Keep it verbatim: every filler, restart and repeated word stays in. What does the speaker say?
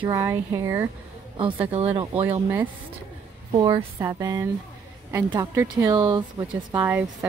Dry hair. Oh, it's like a little oil mist for seven. And Doctor Teal's, which is five.